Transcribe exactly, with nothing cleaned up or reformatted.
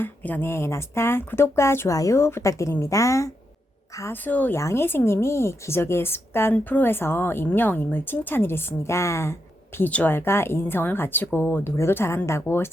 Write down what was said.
그 전에 에나스타 구독과 좋아요 부탁드립니다. 가수 양혜승님이 기적의 습관 프로에서 임영웅님을 칭찬을 했습니다. 비주얼과 인성을 갖추고 노래도 잘한다고.